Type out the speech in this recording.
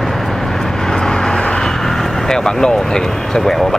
Theo bản đồ thì sẽ quẹo vào bên.